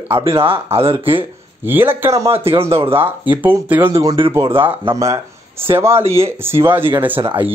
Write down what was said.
அப்படின்னா அதற்கு இலக்கணமாக திகழ்ந்தவர் தான், இப்பவும் திகழ்ந்து கொண்டிருப்பவர் தான் நம்ம செவாலியே சிவாஜி கணேசன் ஐயா.